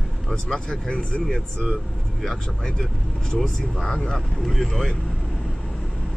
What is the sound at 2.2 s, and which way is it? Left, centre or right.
Speech, centre.